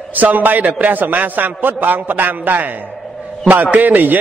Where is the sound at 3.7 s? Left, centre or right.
Right.